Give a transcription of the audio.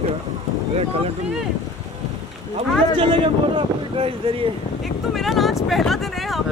अरे कलर तुम अब उधर चले गए, बोल रहा आपको इधर ही है। एक तो मेरा ना आज पहला दिन है यहाँ।